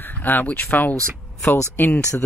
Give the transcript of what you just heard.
which falls into